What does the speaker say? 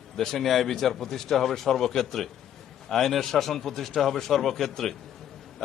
দেশে ন্যায় বিচার প্রতিষ্ঠা হবে সর্বক্ষেত্রে, আইনের শাসন প্রতিষ্ঠা হবে সর্বক্ষেত্রে।